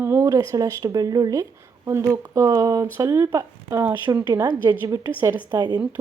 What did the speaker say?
3 ಎಸಳಷ್ಟು ಬೆಳ್ಳುಳ್ಳಿ, ಒಂದು ಸ್ವಲ್ಪ ಶುಂಠಿನ ಜಜ್ಜಿಬಿಟ್ಟು ಸೇರಿಸ್ತಾ ಇದ್ದೀನಿ.